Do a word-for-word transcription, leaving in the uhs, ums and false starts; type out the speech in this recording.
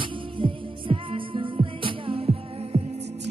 Things that the way your hurts.